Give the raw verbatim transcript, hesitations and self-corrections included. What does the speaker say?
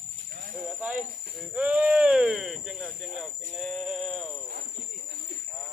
เออใส่เออเก่งแล้วเก่งแล้วเก่งแล้ว